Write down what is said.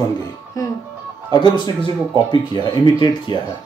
बन गई। अगर उसने किसी को कॉपी किया है, इमिटेट किया है।